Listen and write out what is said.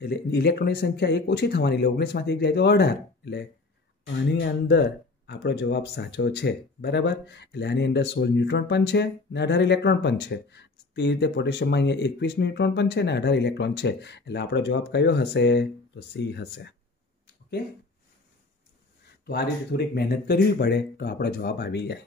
એટલે ઇલેક્ટ્રોનની સંખ્યા એક ઓછી થવાની, એટલે 19માંથી એક જાય તો 18. એટલે આની અંદર આપણો જવાબ સાચો છે, બરાબર? એટલે આની અંદર 16 ન્યુટ્રોન પણ છે ને 18 ઇલેક્ટ્રોન પણ છે. તે રીતે પોટેશિયમમાં અહીંયા 21 ન્યુટ્રોન પણ છે ને 18 ઇલેક્ટ્રોન છે. એટલે આપણો જવાબ કયો હશે? તો સી હશે. ઓકે, તો આ રીતે થોડીક મહેનત કરવી પડે તો આપણો જવાબ આવી જાય.